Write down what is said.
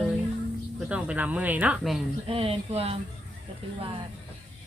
บ่ต้องไปลำเมื่อยเนาะ แม่น เออความก็ถือว่า